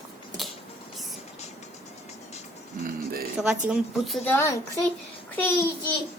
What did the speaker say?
이렇게 있습니다. 네. 제가 지금 보스전 크레이지.